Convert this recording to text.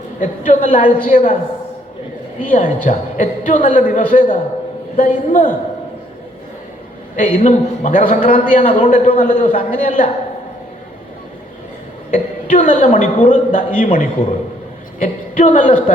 ഏറ്റവും നല്ല ആഴ്ച ഏതാ? ഈ ആഴ്ച. ഏറ്റവും നല്ല ദിവസം ഏതാ? ഇതാ ഇന്ന്. ഇന്നും മകരസംക്രാന്തിയാണ്, അതുകൊണ്ട് ഏറ്റവും നല്ല ദിവസം. അങ്ങനെയല്ല. ഏറ്റവും നല്ല മണിക്കൂർ ഈ മണിക്കൂർ. ഏറ്റവും നല്ല സ്ഥലം.